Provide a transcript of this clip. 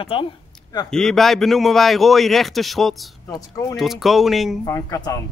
Catan? Ja. Hierbij benoemen wij Roy Regterschot tot koning van Catan.